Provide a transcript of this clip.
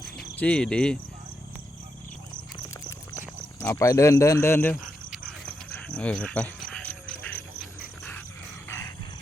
จี้ดี เอาไปเดินเดินเดินเร็ว เออไป